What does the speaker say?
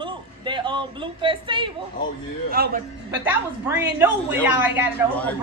Blue Festival. Oh yeah. Oh, but that was brand new when y'all ain't got it over.